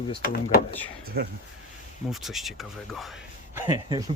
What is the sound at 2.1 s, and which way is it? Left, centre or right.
Speech, centre.